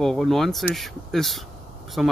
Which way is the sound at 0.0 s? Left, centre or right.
Centre.